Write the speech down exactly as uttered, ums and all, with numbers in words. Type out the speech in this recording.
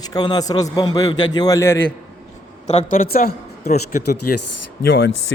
У нас розбомбив дяді Валері тракторця. Трошки тут є нюанси.